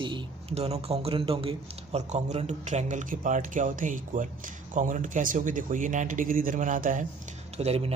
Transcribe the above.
दोनों कॉन्ग्रुएंट होंगे और कॉन्ग्रुएंट ट्रायंगल के पार्ट क्या होते हैं, इक्वल। कॉन्ग्रुएंट कैसे होंगे, देखो ये 90 डिग्री इधर बनाता है तो इधर भी।